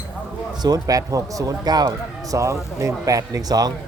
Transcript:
0860921812